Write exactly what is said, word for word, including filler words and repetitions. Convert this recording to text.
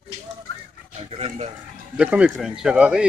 د کومې کرین چې هغه.